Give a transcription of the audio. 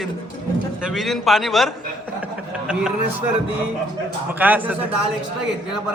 त्या विहिरीन पाणी भर. विहीर नसतं ती. मग काय असतं? डाल एक्स्ट्रा घेतली ना.